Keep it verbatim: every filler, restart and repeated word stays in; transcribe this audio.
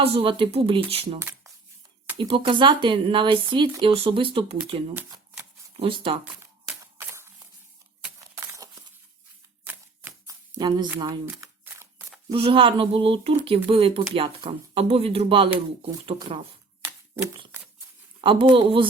Показувати публічно. І показати на весь світ і особисто Путіну. Ось так. Я не знаю. Дуже гарно було у турків, били по п'яткам. Або відрубали руку, хто крав. От. Або.